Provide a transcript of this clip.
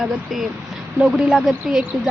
लागत ते, नोकरी लागत ते एक.